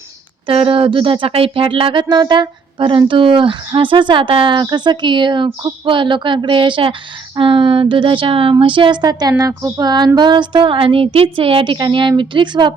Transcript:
तर दुधाचा काही फॅट लागत नव्हता. परंतु असंच आता कसं की खूप लोकांकडे अशा दुधाच्या म्हशी असतात, त्यांना खूप अनुभव असतो आणि तीच या ठिकाणी आम्ही ट्रिक्स.